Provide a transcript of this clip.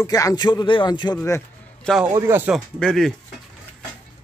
이렇게 안 치워도 돼요. 안 치워도 돼. 자, 어디 갔어? 메리.